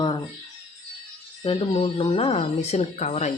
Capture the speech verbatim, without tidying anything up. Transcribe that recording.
ரெண்டு மூடினோம்னா மிஷினுக்கு கவர் ஆகி.